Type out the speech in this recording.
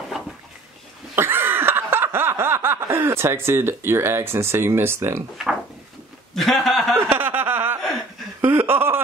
Texted your ex and said you missed them. Oh.